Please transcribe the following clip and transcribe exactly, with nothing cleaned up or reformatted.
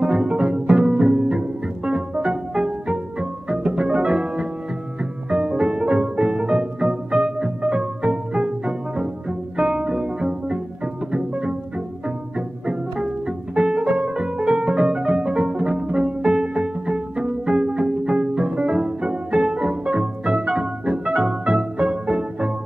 (no speech)